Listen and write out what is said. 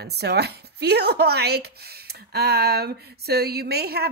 So I feel like, so you may have